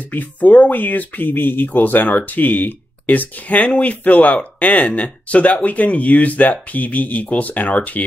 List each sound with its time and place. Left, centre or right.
0.1 s speech: left